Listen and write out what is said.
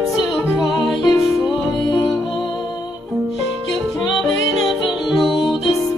To cry for you. You probably never noticed.